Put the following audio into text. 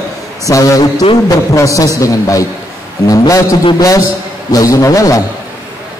Saya itu berproses dengan baik. 16, 17, ya izin Allah lah.